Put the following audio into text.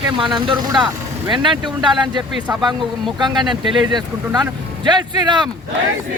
మనందరూ కూడా వెన్నంటి ఉండాలని చెప్పి సభ ముఖంగా నేను తెలియజేసుకుంటున్నాను. జై శ్రీరామ్.